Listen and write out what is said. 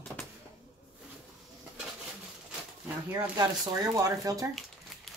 Now here I've got a Sawyer water filter.